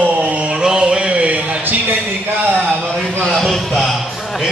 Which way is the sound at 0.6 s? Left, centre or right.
Right.